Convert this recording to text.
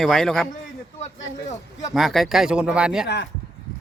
ไม่ไหวแล้วครับ มาใกล้ๆโซนประมาณเนี้ย